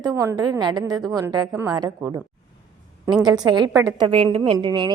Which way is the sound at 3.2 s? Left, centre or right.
Centre.